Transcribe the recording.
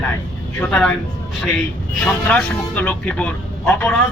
নাই। সুতরাং সেই সন্ত্রাসমুক্ত লক্ষ্মীপুর, অপরাধ।